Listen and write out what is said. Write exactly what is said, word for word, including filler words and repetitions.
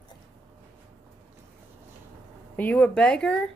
Are you a beggar?